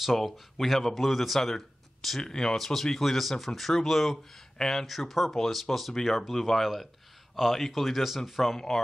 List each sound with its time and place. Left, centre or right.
0.2 s speech: centre
1.5 s a sound: centre
2.2 s speech: centre
2.5 s speech: centre